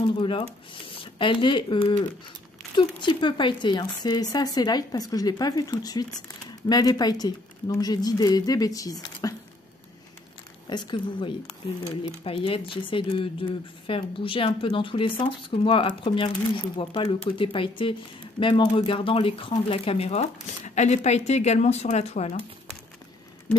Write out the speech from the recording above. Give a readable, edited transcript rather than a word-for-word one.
Là, elle est tout petit peu pailletée, hein. C'est ça, c'est light parce que je ne l'ai pas vu tout de suite, mais elle est pailletée. Donc j'ai dit des bêtises. Est-ce que vous voyez les paillettes? J'essaie de faire bouger un peu dans tous les sens parce que moi, à première vue, je ne vois pas le côté pailleté, même en regardant l'écran de la caméra. Elle est pailletée également sur la toile, hein.